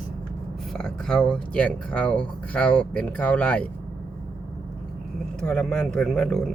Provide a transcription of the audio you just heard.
ฝากข่าวแจ้งข่าว ข่าวเป็นข่าวร้าย มันทรมานเพิ่นมาโดน